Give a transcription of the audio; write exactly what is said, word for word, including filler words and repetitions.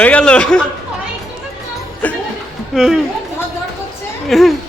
হয়ে গেল। ধর করছে।